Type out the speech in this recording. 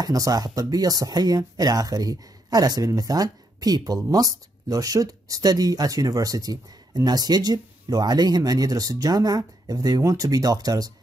النصائح الطبية الصحية إلى آخره. على سبيل المثال، people must لو should study at university، الناس يجب لو عليهم أن يدرسوا الجامعة if they want to be doctors.